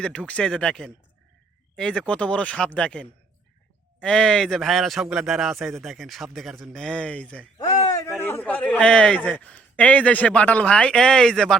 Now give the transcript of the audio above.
যে ঢুকছে, এই যে দেখেন, এই যে কত বড় সাপ দেখেন। এই যে ভাইয়েরা সবগুলা দাঁড়া আছে, এই যে দেখেন সাপ দেখার জন্য। এই যে, এই যে, এই যে সে বাটাল ভাই, এই যে।